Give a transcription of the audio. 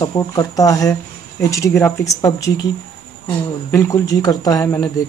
Support करता है HD graphics PUBG की? बिल्कुल जी करता है, मैंने देखा।